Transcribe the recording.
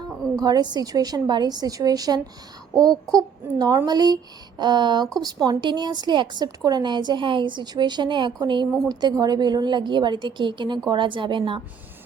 ঘরের সিচুয়েশান, বাড়ির সিচুয়েশান ও খুব নর্মালি, খুব স্পন্টেনিয়াসলি অ্যাকসেপ্ট করে নেয় যে হ্যাঁ, এই সিচুয়েশানে এখন এই মুহূর্তে ঘরে বেলুন লাগিয়ে বাড়িতে কেক এনে করা যাবে না।